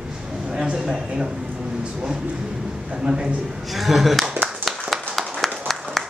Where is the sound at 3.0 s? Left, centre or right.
Right.